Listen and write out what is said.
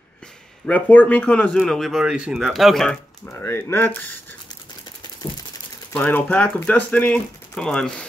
Report Me Konozuna. We've already seen that before. Okay. All right, next. Final pack of Destiny. Come on.